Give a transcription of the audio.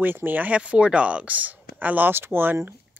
With me. I have 4 dogs. I lost one.